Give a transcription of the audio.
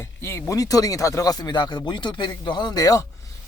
이 모니터링이 다 들어갔습니다. 그래서 모니터링도 하는데요.